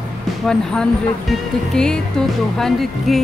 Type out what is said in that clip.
150K to 200K.